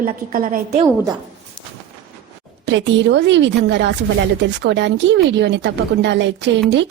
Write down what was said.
Lucky colour అయితే ఊదా. ప్రతిరోజు ఈ విధంగా రాశి ఫలాలు తెలుసుకోవడానికి వీడియోని తప్పకుండా లైక్ చేయండి.